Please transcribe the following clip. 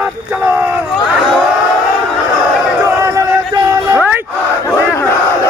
চলো।